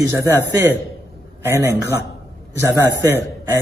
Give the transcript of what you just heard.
J'avais affaire à un ingrat. J'avais affaire à